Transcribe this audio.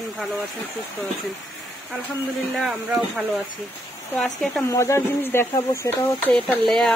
ভালো আছেন, সুস্থ আছেন। আলহামদুলিল্লাহ আমরাও ভালো আছি। তো আজকে একটা মজার জিনিস দেখাবো, সেটা হচ্ছে এটা লেয়া।